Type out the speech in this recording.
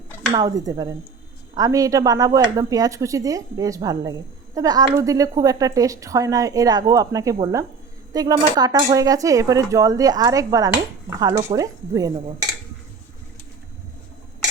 নাও দিতে পারেন। আমি এটা বানাবো একদম পেঁয়াজ কুচি দিয়ে, বেশ ভালো লাগে। তবে আলু দিলে খুব একটা টেস্ট হয় না, এর আগেও আপনাকে বললাম। তো এগুলো আমার কাটা হয়ে গেছে। এরপরে জল দিয়ে আরেকবার আমি ভালো করে ধুয়ে নেব।